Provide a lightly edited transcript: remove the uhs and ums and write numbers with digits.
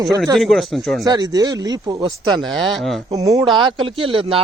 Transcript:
చూడండి, దీనికి కూడా వస్తుంది చూడండి. సార్, ఇది లీఫ్ వస్తానే 3 ఆకులకి లేదా.